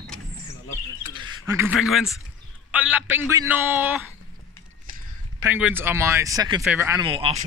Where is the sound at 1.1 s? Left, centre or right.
Centre.